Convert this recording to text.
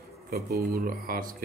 Kapoor, RK.